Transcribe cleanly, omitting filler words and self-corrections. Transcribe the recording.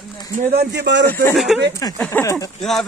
मैदान के बाहर होते हैं यहाँ पे।